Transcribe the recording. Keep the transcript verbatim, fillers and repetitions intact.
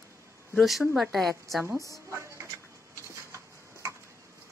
রসুন বাটা এক চামচ।